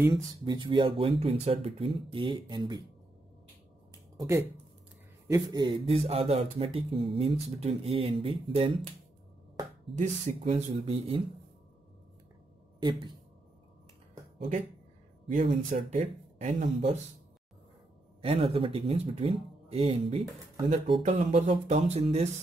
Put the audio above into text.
Means which we are going to insert between A and B. Okay, if these are the arithmetic means between A and B, then this sequence will be in AP. Okay, we have inserted n numbers, n arithmetic means between A and B. Then the total numbers of terms in this